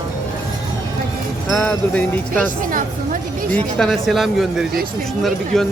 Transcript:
Ha dur, benim bir iki tane 5000 atsın hadi 5000. Bir iki tane selam gönderecektim. Şunları bir gönder.